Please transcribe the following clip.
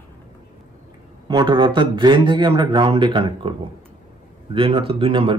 Motor অর্থাৎ drain থেকে আমরা গ্রাউন্ডে কানেক্ট করব। ড্রেন অর্থাৎ 2 নম্বর।